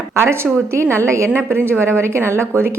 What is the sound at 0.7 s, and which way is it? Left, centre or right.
Speech, right.